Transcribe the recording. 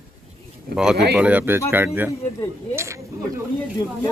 बहुत ही बढ़िया पेच काट दिया।